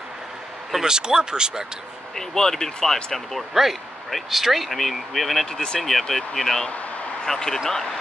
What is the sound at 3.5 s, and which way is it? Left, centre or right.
Speech, centre.